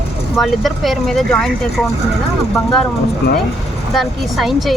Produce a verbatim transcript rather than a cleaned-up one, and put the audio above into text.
వాళ్ళిద్దరి పేరు మీద జాయింట్ అకౌంట్ మీద బంగారం ఉంటే దానికి సైన్ చేయ.